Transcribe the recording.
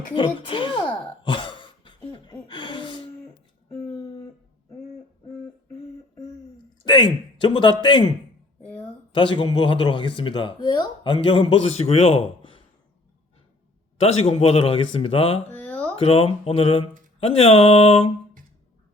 그렇죠. 땡! 전부 다 땡! 왜요? 다시 공부하도록 하겠습니다. 왜요? 안경은 벗으시고요. 다시 공부하도록 하겠습니다. 왜요? 그럼 오늘은 안녕!